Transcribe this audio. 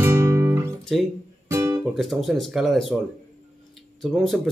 ¿Sí? Porque estamos en escala de sol. Entonces vamos a empezar.